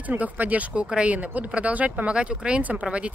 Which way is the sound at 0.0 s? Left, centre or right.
Right.